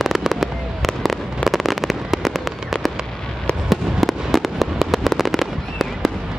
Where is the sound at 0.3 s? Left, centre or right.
Centre.